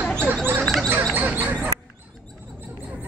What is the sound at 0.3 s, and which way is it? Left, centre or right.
Rodents, right.